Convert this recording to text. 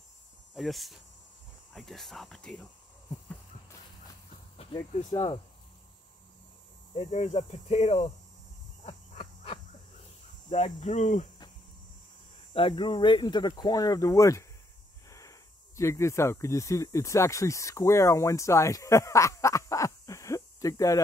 I just saw a potato. Check this out. There's a potato that grew right into the corner of the wood. Check this out. Could you see? It's actually square on one side. Check that out.